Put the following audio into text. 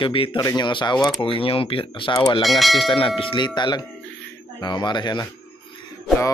Incubator inyong asawa, kung inyong asawa langas kista na pislita lang. No, mara siya na. So